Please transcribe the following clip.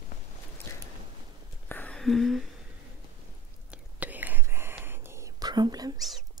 Do you have any problems?